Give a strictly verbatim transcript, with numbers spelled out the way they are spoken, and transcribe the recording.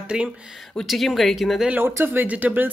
രാത്രിയും ഉച്ചയ്ക്കും കഴിക്കുന്നത്. Lots of vegetables.